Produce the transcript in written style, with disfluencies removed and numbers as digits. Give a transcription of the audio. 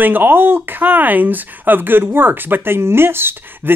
all kinds of good works, but they missed the